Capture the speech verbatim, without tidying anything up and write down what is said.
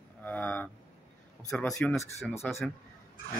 A observaciones que se nos hacen.